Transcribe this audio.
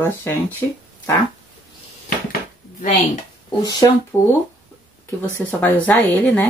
Relaxante, tá? Vem o shampoo, que você só vai usar ele, né?